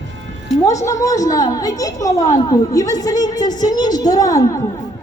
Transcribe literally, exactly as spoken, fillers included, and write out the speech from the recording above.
Можна, можна, ведіть Маланку і веселіться всю ніч до ранку.